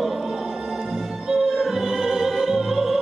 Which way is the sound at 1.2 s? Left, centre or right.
Centre.